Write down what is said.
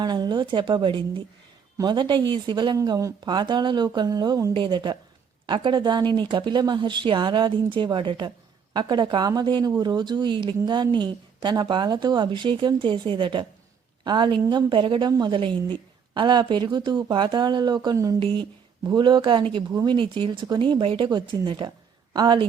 పురాణంలో చెప్పబడింది. మొదట ఈ శివలింగం పాతాళలోకంలో ఉండేదట. అక్కడ దానిని కపిల మహర్షి ఆరాధించేవాడట. అక్కడ కామధేనువు రోజూ ఈ లింగాన్ని తన పాలతో అభిషేకం చేసేదట. ఆ లింగం పెరగడం మొదలైంది. అలా పెరుగుతూ పాతాళలోకం నుండి భూలోకానికి భూమిని చీల్చుకుని బయటకు వచ్చిందట. ఆ